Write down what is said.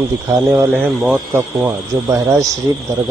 दिखाने वाले हैं मौत का कुआं, जो बहराइच शरीफ दरगाह।